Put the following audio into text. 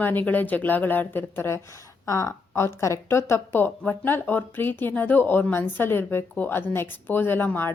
ಅಭಿಮಾನಿಗಳೇ ಜಗಳಗಳಾಡ್ತಿರ್ತಾರೆ. ಅವ್ರು ಕರೆಕ್ಟೋ ತಪ್ಪೋ, ಒಟ್ನಲ್ಲಿ ಅವ್ರ ಪ್ರೀತಿ ಅನ್ನೋದು ಅವ್ರ ಮನಸ್ಸಲ್ಲಿರಬೇಕು. ಅದನ್ನು ಎಕ್ಸ್ಪೋಸ್ ಎಲ್ಲ.